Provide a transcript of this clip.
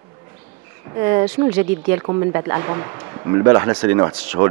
شنو الجديد ديالكم من بعد الألبوم؟ من البارح حنا سالينا واحد 6 شهور.